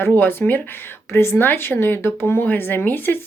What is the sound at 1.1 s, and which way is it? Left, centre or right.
Speech, left.